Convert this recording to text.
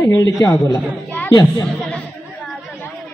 ಹೇಳಲಿಕ್ಕೆ ಆಗೋಲ್ಲ. ಎಸ್.